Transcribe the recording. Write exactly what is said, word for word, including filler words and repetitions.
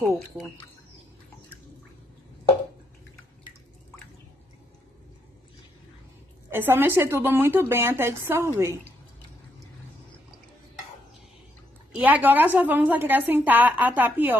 Coco. É só mexer tudo muito bem até dissolver. E agora já vamos acrescentar a tapioca.